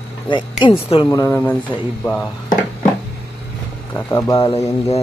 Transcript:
Na-install mo na naman sa iba. Kakabala yan, guys.